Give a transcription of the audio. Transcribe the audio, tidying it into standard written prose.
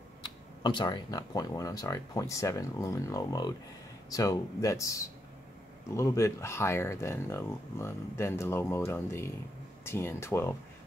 I'm sorry, not 0.1, I'm sorry, 0.7 lumen low mode. So that's a little bit higher than the low mode on the TN12.